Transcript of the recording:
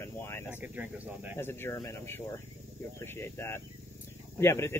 Wine. I could drink this all day. As a German, I'm sure you appreciate that. Yeah, but